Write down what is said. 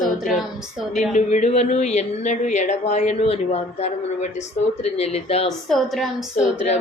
స్తోత్రం, స్తోత్రం. నిన్ను విడువను, ఎన్నడు ఎడబాయను అని వాగ్దానమును బట్టి స్తోత్రం చెల్లిద్దాం. స్తోత్రం, స్తోత్రం.